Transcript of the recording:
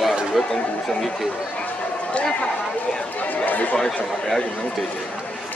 有咧讲牛上去客，你看上后壁就拢坐者。